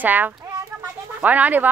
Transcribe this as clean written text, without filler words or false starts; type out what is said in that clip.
Sao? Bói nói đi.